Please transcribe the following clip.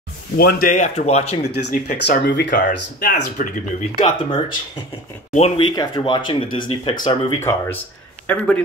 One day after watching the Disney Pixar movie Cars, that's a pretty good movie, got the merch. 1 week after watching the Disney Pixar movie Cars, everybody